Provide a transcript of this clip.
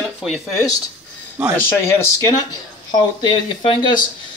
It for you first. I'll show you how to skin it. Hold there with your fingers.